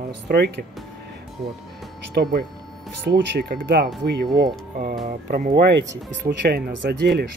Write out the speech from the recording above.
Настройки, вот, чтобы в случае, когда вы его промываете и случайно задели,